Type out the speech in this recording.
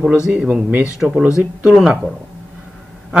Topology এবং mesh টপোলজির তুলনা করো।